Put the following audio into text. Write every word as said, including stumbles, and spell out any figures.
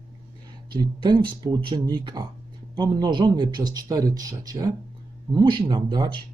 Czyli ten współczynnik a pomnożony przez cztery trzecie musi nam dać.